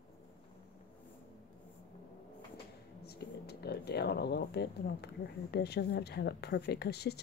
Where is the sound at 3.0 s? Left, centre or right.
Left.